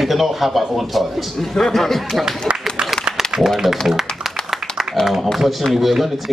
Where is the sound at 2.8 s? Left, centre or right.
Right.